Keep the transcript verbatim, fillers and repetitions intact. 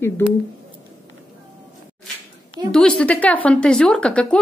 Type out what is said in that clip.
Иду. Дусь, ты такая фантазерка, какой